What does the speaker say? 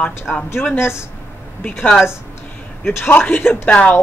Doing this because you're talking about.